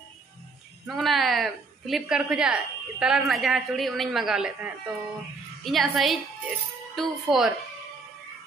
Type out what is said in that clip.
ᱱᱚᱜᱼᱚ ᱱᱟ ᱯᱷᱞᱤᱯᱠᱟᱨᱴ ᱠᱷᱚᱱᱟᱜ ᱛᱟᱞᱟ ᱨᱮᱱᱟᱜ ᱡᱟᱦᱟᱸ ᱪᱩᱲᱤ, ᱚᱱᱟᱧ ᱢᱟᱜᱟᱣ ᱞᱮᱫ ᱛᱟᱦᱮᱸᱫ᱾ ᱛᱚ ᱤᱧᱟᱹᱜ ᱥᱟᱭᱤᱡ 24᱾